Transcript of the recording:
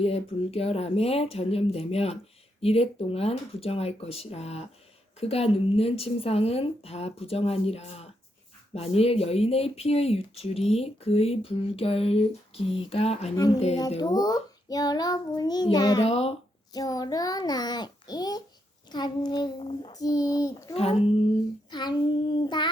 불결함에 전염되면 이레 동안 부정할 것이라. 그가 눕는 침상은 다 부정하니라. 만일 여인의 피의 유출이 그의 불결기가 아닌데도 아니라도 여러 분이나 여러 여러 나이 간지도 간 간다.